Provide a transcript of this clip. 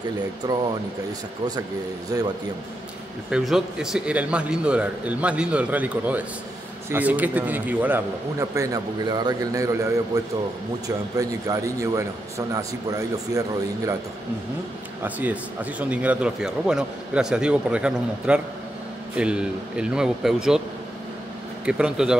Electrónica y esas cosas que lleva tiempo. El Peugeot ese era el más lindo del rally cordobés. Sí, así que este tiene que igualarlo. Una pena, porque la verdad que el negro le había puesto mucho empeño y cariño, y bueno, son así por ahí los fierros de ingratos. Así es, así son de ingratos los fierros. Bueno, gracias Diego por dejarnos mostrar el nuevo Peugeot, que pronto ya